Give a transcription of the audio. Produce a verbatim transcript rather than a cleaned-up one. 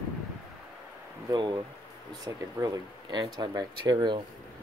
Little, it's like a really antibacterial.